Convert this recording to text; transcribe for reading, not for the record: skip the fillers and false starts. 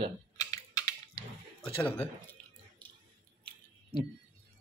अच्छा लग रहा है।